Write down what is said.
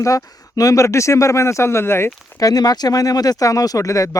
November December महिना चालू झालेला आहे. काहींनी मागच्या महिन्यामध्येच ताणाव सोडलेले आहेत.